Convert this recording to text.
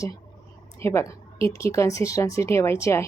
हे बघा, इतकी कन्सिस्टन्सी ठेवायची आहे.